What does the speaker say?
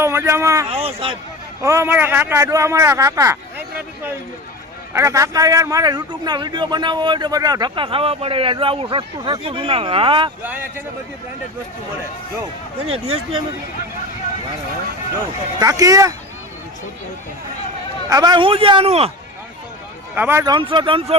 મજામાં? ઓ મારા કાકા, જો મારા કાકા. અરે કાકા યાર, મારે યુટ્યુબ ના વિડીયો બનાવવો હોય તો બધા ધક્કા ખાવા પડે યાર. જો આવું સસ્તું સસ્તું જૂના. હા. અહીંયા છે ને બધી બ્રાન્ડેડ વસ્તુ મળે, જો. કાકી, આ ભાઈ શું છે આનું? આ ભાઈ 300 300.